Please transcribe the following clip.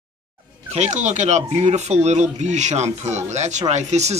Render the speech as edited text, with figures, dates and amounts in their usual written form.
Take a look at our beautiful little Bichonpoo. That's right, this is